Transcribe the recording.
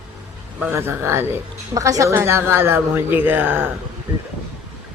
Baka sakali. Yung Baka sakali. nakala mo hindi ka.